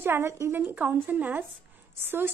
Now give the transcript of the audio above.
Channel eLearning Accounts and Maths. So